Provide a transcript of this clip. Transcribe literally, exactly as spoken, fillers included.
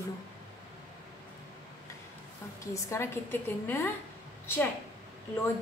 Okey, sekarang kita kena check logik.